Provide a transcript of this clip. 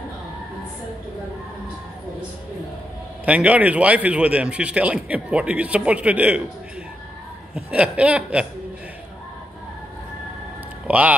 Thank God his wife is with him. She's telling him what he's supposed to do. Wow.